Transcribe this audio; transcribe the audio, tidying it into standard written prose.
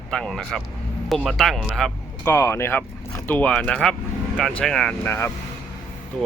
ตั้งนะครับผมมาตั้งนะครับ ก็นี่ครับตัวนะครับการใช้งานนะครับ ตัว